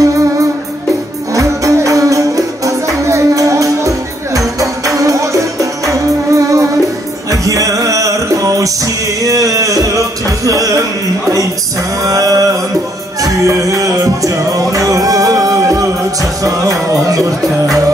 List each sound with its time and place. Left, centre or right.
0.0 s music: right
12.0 s a sound: right
13.2 s music: right